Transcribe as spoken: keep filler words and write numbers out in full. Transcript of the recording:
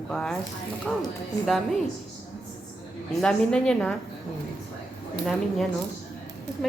Bukas. Nako, ang dami. Ang dami na niyan, ha. Hmm. Ang dami niya, no? Tapos may